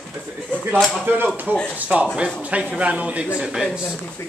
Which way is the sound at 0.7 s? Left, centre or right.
Centre.